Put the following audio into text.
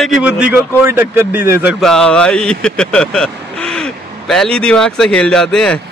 की बुद्धि को कोई टक्कर नहीं दे सकता भाई। पहली दिमाग से खेल जाते हैं।